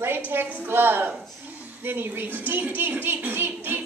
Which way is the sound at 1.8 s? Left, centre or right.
Right.